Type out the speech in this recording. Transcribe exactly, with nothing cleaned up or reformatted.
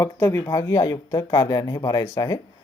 फक्त विभागीय आयुक्त कार्यालयाने हे भरायचं आहे.